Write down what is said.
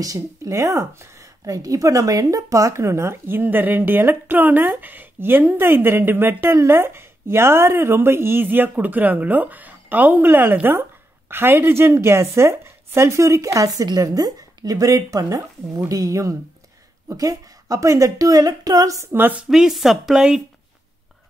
இல்லையா? ரைட். இப்போ நம்ம என்ன பார்க்கணுன்னா, இந்த ரெண்டு எலக்ட்ரானை இந்த ரெண்டு மெட்டலில் யார் ரொம்ப ஈஸியாக கொடுக்குறாங்களோ அவங்களால தான் ஹைட்ரஜன் கேஸை சல்ஃபியூரிக் ஆசிட்லேருந்து லிபரேட் பண்ண முடியும். ஓகே, அப்போ இந்த 2 electrons must be supplied.